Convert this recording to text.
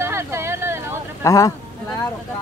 Ajá. Claro.